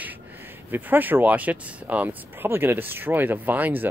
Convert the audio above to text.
If we pressure wash it, it's probably going to destroy the vines that